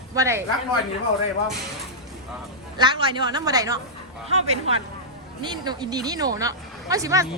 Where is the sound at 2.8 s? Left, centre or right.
Centre.